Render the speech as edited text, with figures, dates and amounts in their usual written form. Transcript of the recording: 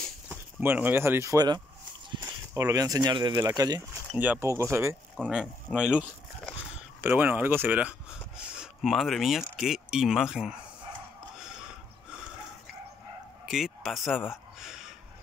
Bueno, me voy a salir fuera. Os lo voy a enseñar desde la calle. Ya poco se ve, no hay luz. Pero bueno, algo se verá. Madre mía, qué imagen. Qué pasada.